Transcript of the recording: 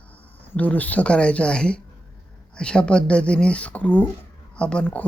दुरुस्त करायचा आहे. अशा पद्धतीने स्क्रू आपण.